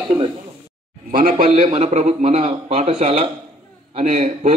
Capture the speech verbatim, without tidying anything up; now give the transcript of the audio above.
మన పల్లె మన ప్రభు మన పాఠశాల అనే.